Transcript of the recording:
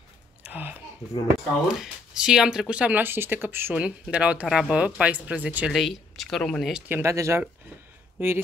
Și am trecut și am luat și niște căpșuni de la o tarabă, 14 lei, cică românești. I-am dat deja lui Iris.